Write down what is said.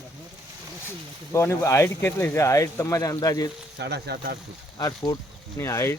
તો આની હાઈટ કેટલી છે? હાઈટ તમારે અંદાજિત? 7.5, 8 ફૂટ. 8 ફૂટની હાઈટ.